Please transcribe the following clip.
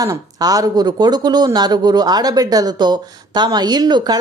ఆరుగురు కొడుకులు, నలుగురు ఆడబిడ్డలతో తమ ఇల్లు.